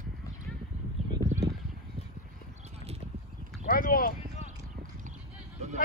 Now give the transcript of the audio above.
Coin droit.